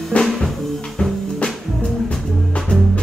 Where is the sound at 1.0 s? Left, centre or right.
Left.